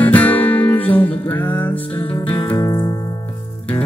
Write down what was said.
Nose on the grindstone.